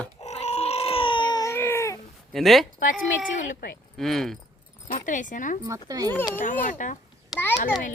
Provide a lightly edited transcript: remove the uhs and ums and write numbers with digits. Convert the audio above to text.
ఏంది? పచ్చిమిర్చి, ఉల్లిపాయ. మొత్తం వేసానా? మొత్తం. టమాటా, అల్లం.